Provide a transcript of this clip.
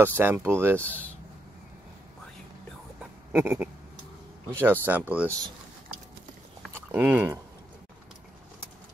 Sample this. What are you doing? We shall sample this. Mmm.